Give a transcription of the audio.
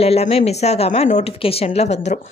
எல்லாமே மிஸ் ஆகாமல் நோட்டிஃபிகேஷனில் வந்துடும்.